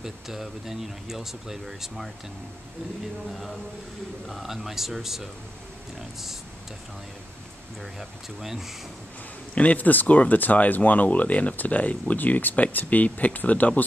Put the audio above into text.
But then, you know, he also played very smart and on my serve, so you know, it's definitely very happy to win. And if the score of the tie is 1-1 at the end of today, would you expect to be picked for the doubles